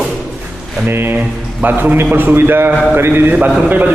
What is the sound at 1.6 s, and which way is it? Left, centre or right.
A man's voice, right.